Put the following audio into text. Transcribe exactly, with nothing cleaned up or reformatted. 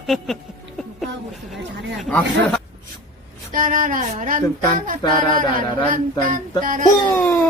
녹화하고 있어. 말 잘해야 돼. 아, 따라라라란 딴 따라라라란 딴 따라라란.